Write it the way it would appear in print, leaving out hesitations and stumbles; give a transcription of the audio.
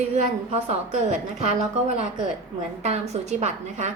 ดือนพศเกิดนะคะ แล้วก็เวลาเกิดเหมือนตามสูจิบัตรนะคะ